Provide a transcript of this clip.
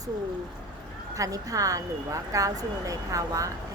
สู่ พระนิพพานหรือว่าก้าวสู่ในภาวะ